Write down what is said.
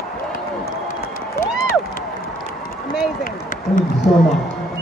Woo! Amazing. Thank you so much.